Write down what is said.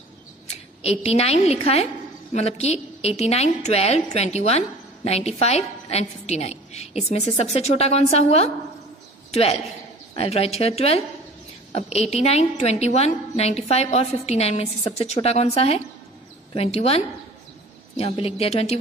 89 लिखा है, मतलब कि 89, 12, 21, 95 एंड 59। इसमें से सबसे छोटा कौन सा हुआ? 12। I write here 12। अब 89, 21, 95 और 59 में से सबसे छोटा कौन सा है? 21। यहाँ पे लिख दिया 21।